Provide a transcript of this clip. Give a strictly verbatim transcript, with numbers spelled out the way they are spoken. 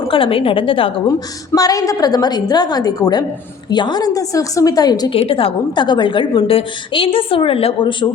போர்க்களமே நடந்ததாகவும், மறைந்த பிரதமர் இந்திரா காந்தி கூட யார் அந்த சில்க் ஸ்மிதா என்று கேட்டதாகவும் தகவல்கள் உண்டு. இந்த சூழல்ல ஒரு.